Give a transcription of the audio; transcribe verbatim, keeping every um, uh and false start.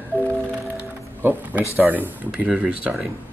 Oh, restarting. Computer's restarting.